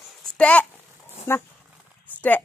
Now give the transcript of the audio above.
Stay. Stay.